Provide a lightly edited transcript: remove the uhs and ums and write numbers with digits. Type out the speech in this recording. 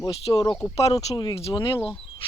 Бо з цього року пару чоловік дзвонило.